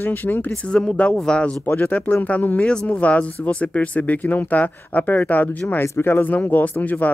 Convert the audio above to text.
A gente nem precisa mudar o vaso, pode até plantar no mesmo vaso se você perceber que não tá apertado demais, porque elas não gostam de vaso.